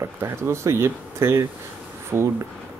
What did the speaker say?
रखता है। तो दोस्तों ये थे फूड।